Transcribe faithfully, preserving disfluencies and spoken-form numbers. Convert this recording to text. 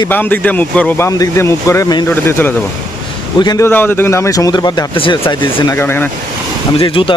বাম দিক দিয়ে মুভ করবো, বাম দিক দিয়ে মুভ করে মেইন রোডে দিয়ে চলে যাবো। ওইখান দিয়েও যাওয়া যেত, কিন্তু আমি সমুদ্রের পাড় দিয়ে হাঁটতে চাইতেছি না, কারণ এখানে আমি যে জুতা।